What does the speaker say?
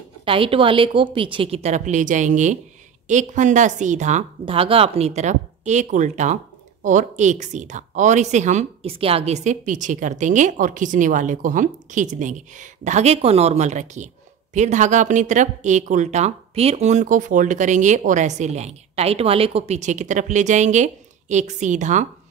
Tight वाले को पीछे की तरफ ले जाएंगे, एक फंदा सीधा, धागा अपनी तरफ, एक उल्टा और एक सीधा, और इसे हम इसके आगे से पीछे कर देंगे और खींचने वाले को हम खींच देंगे। धागे को नॉर्मल रखिए। फिर धागा अपनी तरफ, एक उल्टा, फिर ऊन को फोल्ड करेंगे और ऐसे ले आएंगे। टाइट वाले को पीछे की तरफ ले जाएंगे, एक सीधा,